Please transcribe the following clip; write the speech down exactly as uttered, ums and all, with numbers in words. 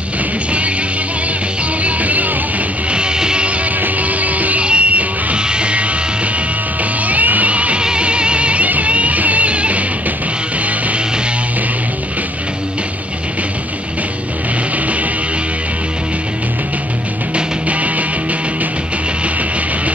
The train kept a rolling all night long. Kept rolling all night long.